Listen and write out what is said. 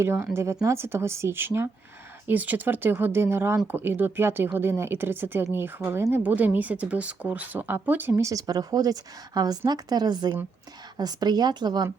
19 січня із 4 години ранку і до 5 години і 31 хвилини буде місяць без курсу, а потім місяць переходить в знак Терези. Сприятлива.